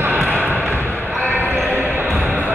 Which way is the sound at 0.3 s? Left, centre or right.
Right.